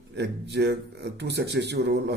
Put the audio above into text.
Two successive row.